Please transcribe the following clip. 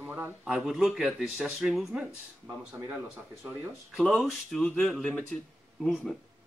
Femoral. I would look at the accessory movements Vamos a mirar los accesorios close to the limited movement.